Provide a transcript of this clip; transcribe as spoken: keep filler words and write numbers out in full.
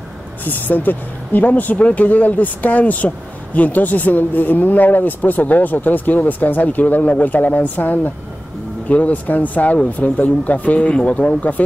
¿Sí se siente? Y vamos a suponer que llega el descanso y entonces en, el, en una hora después o dos o tres quiero descansar y quiero dar una vuelta a la manzana. Quiero descansar o enfrente hay un café, me voy a tomar un café.